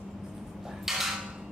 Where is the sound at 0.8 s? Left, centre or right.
Centre.